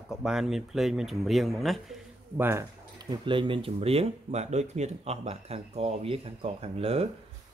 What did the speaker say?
ក៏បានមានភ្លេងមានចម្រៀងបងណាបាទមានភ្លេងមានចម្រៀងបាទដូចគ្នាទាំងអស់បាទខាងកវាខាងកខាងលើ។